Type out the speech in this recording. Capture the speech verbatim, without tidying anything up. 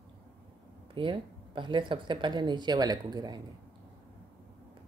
फिर पहले सबसे पहले नीचे वाले को गिराएंगे।